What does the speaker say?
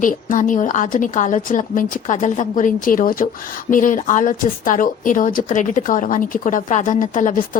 అని ఆధునిక ఆలోచనలకు మించి కదలడం గురించి ఈరోజు మీరు ఆలోచిస్తారు. ఈరోజు క్రెడిట్ గౌరవానికి కూడా ప్రాధాన్యత లభిస్తుంది.